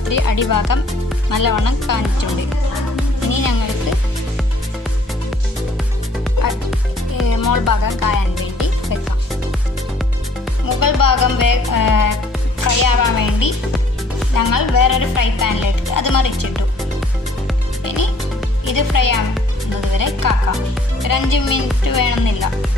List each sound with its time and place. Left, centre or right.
0.1 s speech: left
3.3 s speech: left
7.2 s music: left
10.8 s speech: left
17.8 s music: left
18.7 s speech: left
20.0 s music: left
21.0 s speech: left